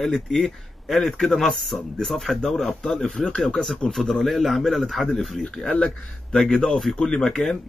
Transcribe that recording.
قالت إيه؟ قالت كده نصا، دي صفحة دوري ابطال افريقيا وكاس الكونفدراليه اللي عاملها الاتحاد الافريقي، قال لك تجده في كل مكان.